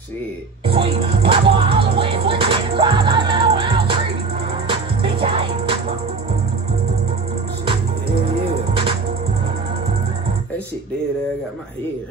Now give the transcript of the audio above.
Shit. Shit, hell yeah. That shit dead, I got my hair.